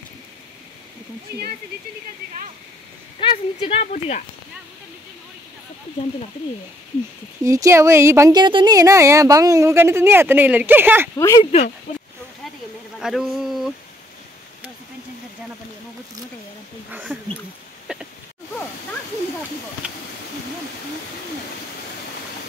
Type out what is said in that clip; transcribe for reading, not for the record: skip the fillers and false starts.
यहाँ से नीचे निकल जाएगा, आओ। कहाँ से नीचे, कहाँ पहुंचेगा? सबको जानते लगते नहीं है। ये क्या हुआ? ये बंग के तो नहीं है ना? यहाँ बंग वो करने तो नहीं आते नहीं लड़के। वही तो। उठा देगा मेहरबानी। अरे। पेंशन जाना पड़ेगा, मैं वो तो यार, पेंशन। कहाँ से निकालती वो?